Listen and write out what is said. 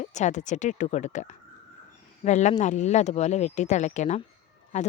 ചതച്ചിട്ട് ഇട്ട് കൊടുക്കുക. വെള്ളം നല്ലതുപോലെ വെട്ടി തിളയ്ക്കണം. അത്.